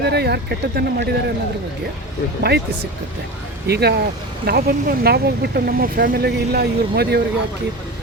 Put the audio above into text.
ಯಾರು ಕೆಟ್ಟದ್ದನ್ನು ಮಾಡಿದ್ದಾರೆ ಅನ್ನೋದ್ರ ಬಗ್ಗೆ ಮಾಹಿತಿ ಸಿಕ್ಕುತ್ತೆ. ಈಗ ನಾವು ಹೋಗ್ಬಿಟ್ಟು ನಮ್ಮ ಫ್ಯಾಮಿಲಿಗೆ ಇಲ್ಲ, ಇವ್ರು ಮೋದಿಯವರಿಗೆ ಹಾಕಿ.